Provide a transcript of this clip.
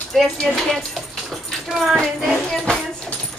Dance, dance, dance. Come on and dance, dance, dance.